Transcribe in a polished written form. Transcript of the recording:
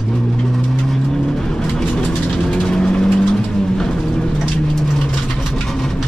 (no speech)